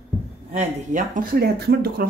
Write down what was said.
هذه هي، نخليها تخمر. دوك.